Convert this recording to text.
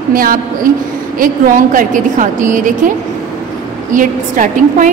मैं आपको एक रॉन्ग करके दिखाती हूँ। ये देखें, ये स्टार्टिंग पॉइंट।